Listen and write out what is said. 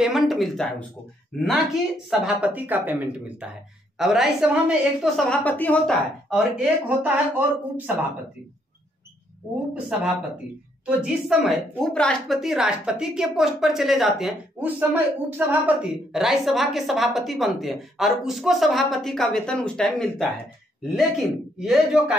Payment मिलता है उसको, ना कि सभापति का पेमेंट मिलता है। अब राज्यसभा में एक तो सभापति होता है और एक होता है और उपसभापति। उपसभापति तो जिस समय उपराष्ट्रपति राष्ट्रपति के पोस्ट पर चले जाते हैं उस समय उपसभापति राज्यसभा के सभापति बनते हैं और उसको सभापति का वेतन उस टाइम मिलता है। लेकिन ये जो